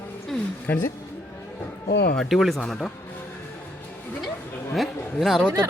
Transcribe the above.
കാണിച്ച്. ഓ, അടിപൊളി സാധനം കേട്ടോ. ഇതിന് 68.